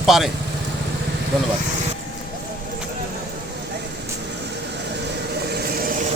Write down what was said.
পারে। ধন্যবাদ।